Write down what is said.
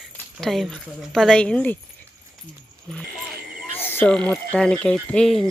Time 10 అయ్యింది. So మొత్తానికైతే.